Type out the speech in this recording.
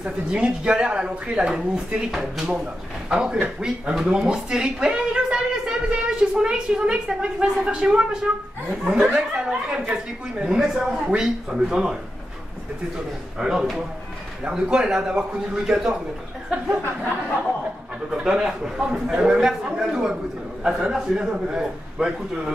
Ça fait 10 minutes, je galère à l'entrée, là, il y a une hystérique, là, elle demande là. À l'entrée? Oui. Elle me demande moi? Hystérique, ouais, je sais, vous avez chez son ex, ça paraît qu'il fasse ça faire chez moi, machin. Mon ex à l'entrée, elle me casse les couilles, mec. Mon ex à l'entrée? Oui. Ça m'étonnerait. C'est étonnant. Elle a l'air de quoi? Elle a l'air de quoi? Elle a l'air d'avoir connu Louis XIV, mec. Un peu comme ta mère, quoi. Ma mère, c'est une ado à côté. Ah, ta mère, c'est une ado à côté. Ouais. Bah écoute,